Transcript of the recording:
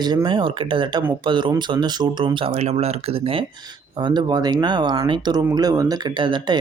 இதுவுமே ஒரு கிட்டத்தட்ட 30 ரூம்ஸ் வந்து சூட் ரூம்ஸ் அவைலபிளாக இருக்குதுங்க. வந்து பார்த்திங்கன்னா அனைத்து ரூம்களும் வந்து கிட்டத்தட்ட.